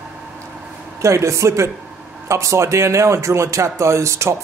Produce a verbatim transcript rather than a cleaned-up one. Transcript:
Going to flip it upside down now and drill and tap those top